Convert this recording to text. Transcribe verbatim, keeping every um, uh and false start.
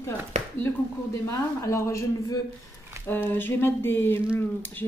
Le concours démarre. Alors je ne veux, euh, je vais mettre des, je vais